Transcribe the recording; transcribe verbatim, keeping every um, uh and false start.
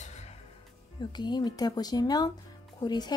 여기 밑에 보시면 고리 세